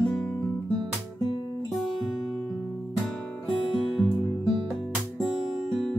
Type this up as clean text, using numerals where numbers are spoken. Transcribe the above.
(no speech)